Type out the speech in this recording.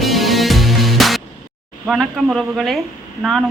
வணக்கம் உறவுகளே, நான்.